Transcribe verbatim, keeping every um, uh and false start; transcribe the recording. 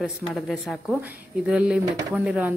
Press ಮಾಡಿದ್ರೆ ಸಾಕು. ಇದರಲ್ಲಿ ಮೆತ್ಕೊಂಡಿರೋ.